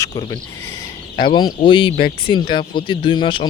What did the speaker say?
করবেন এবং ওই ভ্যাকসিনটা প্রতি 2 মাস।